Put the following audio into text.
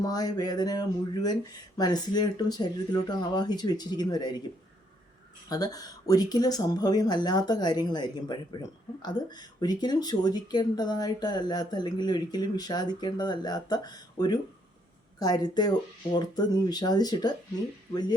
വേദന മുഴുവൻ മനസ്സിലോട്ടും ശരീരത്തിലോട്ടും ആവാഹിച്ച് വെച്ചിരിക്കുന്നവരായിരിക്കും. അത് ഒരിക്കലും സംഭവ്യമല്ലാത്ത കാര്യങ്ങളായിരിക്കും പലപ്പോഴും. അപ്പം അത് ഒരിക്കലും ശോചിക്കേണ്ടതായിട്ടല്ലാത്ത അല്ലെങ്കിൽ ഒരിക്കലും വിഷാദിക്കേണ്ടതല്ലാത്ത ഒരു കാര്യത്തെ ഓർത്ത് നീ വിഷാദിച്ചിട്ട് നീ വലിയ.